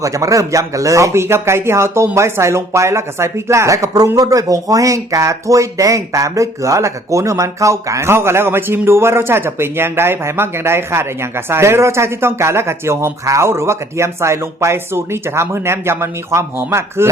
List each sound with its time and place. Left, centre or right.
0.0 s speech: right